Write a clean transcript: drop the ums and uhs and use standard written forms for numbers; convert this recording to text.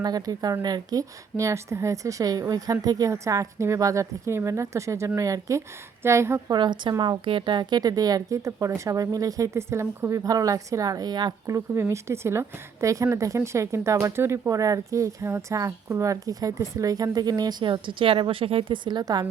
কান্নাকাটির কারণে আর কি নিয়ে আসতে হয়েছে। সেই ওইখান থেকে হচ্ছে আখ নিবে, বাজার থেকে নিবে না, তো সেই জন্যই আর কি। যাই হোক, পরে হচ্ছে মা ওকে এটা কেটে দেয় আর কি। তো পরে সবাই মিলে খাইতেছিলাম, খুবই ভালো লাগছিল। আর এই আখগুলো খুবই মিষ্টি ছিল। তো এখানে দেখেন সে কিন্তু আবার চুরি পরে আর কি এখানে হচ্ছে আখগুলো আর কি খাইতেছিল। এখান থেকে নিয়ে সে হচ্ছে চেয়ারে বসে খাইতেছিল। তো আমি।